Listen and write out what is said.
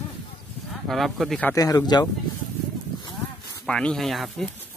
और आपको दिखाते हैं, रुक जाओ, पानी है यहाँ पे।